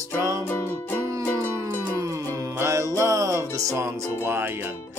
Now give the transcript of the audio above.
Drum. I love the songs Hawaiian.